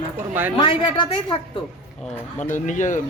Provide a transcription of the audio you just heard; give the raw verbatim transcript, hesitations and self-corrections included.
ওর মায়ের নাম? মাই বেটাতেই থাকতো। ও, মানে নিজে।